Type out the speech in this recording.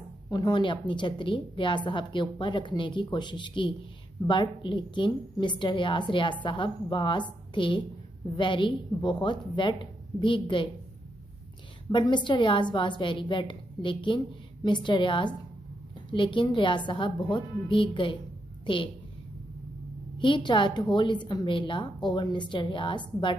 उन्होंने अपनी छतरी रियाज साहब के ऊपर रखने की कोशिश की। बट लेकिन मिस्टर रियाज, रियाज साहब, वाज थे, वेरी बहुत, वेट भीग गए। But Mr. Riaz was very wet. लेकिन रियाज साहब बहुत भीग गए थे। He tried to hold his umbrella over Mr. Riaz, but